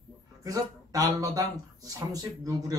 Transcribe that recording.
그래서 달러당 30루블.